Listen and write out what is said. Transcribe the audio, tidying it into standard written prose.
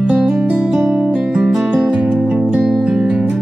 (no speech)